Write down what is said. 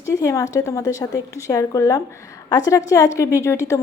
সেই মাছটাই তোমাদের সাথে একটু শেয়ার করলাম। আশা রাখছি আজকের ভিডিওটি।